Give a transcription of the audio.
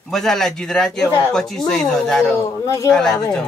बजाला जिद्रा चे 2500 हजार।